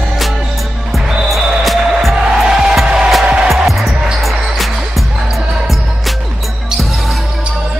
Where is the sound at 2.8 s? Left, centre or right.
Centre.